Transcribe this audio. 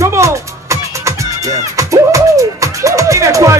Come on! Yeah. Viene qua.